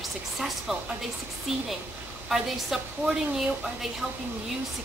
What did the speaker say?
Successful? Are they succeeding? Are they supporting you? Are they helping you